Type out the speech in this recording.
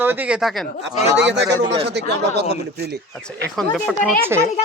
ওইদিকে থাকেন। আপনারা এদিকে থাকেন, ওনার সাথে একটু আমরা কথা বলি ফ্রিলি। আচ্ছা, এখন ব্যাপারটা হচ্ছে।